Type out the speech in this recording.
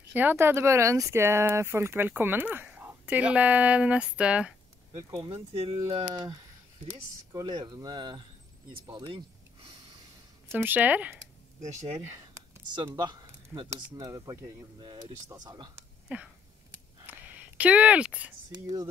Ja, da er det bare å ønske folk velkommen, da. Til det neste. Velkommen til frisk og levende isbading. Som skjer. Det skjer søndag. Møtes nede ved parkeringen ved Rustadsaga. Ja. Kult! See you.